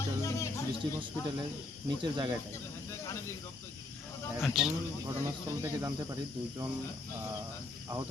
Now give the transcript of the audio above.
District হসপিটালের নিচের জায়গাটায়। এখন ঘটনাস্থল থেকে জানতে পারি দুজন আহত।